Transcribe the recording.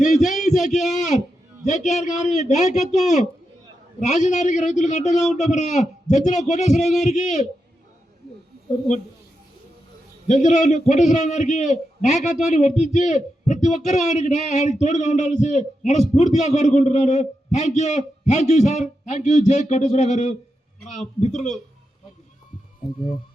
జై జై JKR. JKR గారి నాయకత్వం రాజధానికి రైతులకు అండగా ఉన్న మన జంజరావు కోటేశ్వరరావు గారికి, జంజరావు కోటేశ్వరరావు గారికి నాయకత్వాన్ని వర్తించి ప్రతి ఒక్కరూ ఆయనకి తోడుగా ఉండాల్సి మనస్ఫూర్తిగా కోరుకుంటున్నాను. Thank you, thank you sir, thank you. జై కోటేశ్వరరావు గారు, మన మిత్రులు. Thank you.